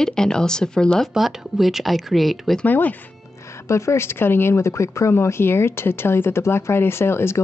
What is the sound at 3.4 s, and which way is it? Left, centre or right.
Speech, left.